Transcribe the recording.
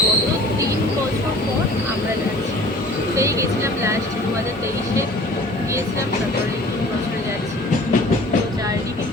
গত 3 বছর পর আমরা যাচ্ছি। সেই গেছিলাম লাস্ট 2023-এ গিয়েছিলাম, তারপরে 3 বছরে যাচ্ছি। তো জার্নি।